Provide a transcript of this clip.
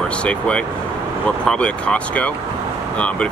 Or a Safeway, or probably a Costco. But if